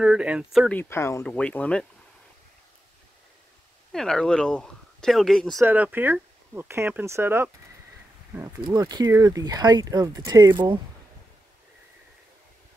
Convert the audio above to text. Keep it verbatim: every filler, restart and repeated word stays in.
hundred thirty pound weight limit. And our little tailgating setup here, little camping setup. Now if we look here, the height of the table